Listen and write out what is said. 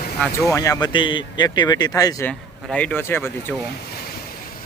આ જુઓ, અહીંયા બધી એક્ટિવિટી થાય છે, રાઈડો છે બધી, જુઓ.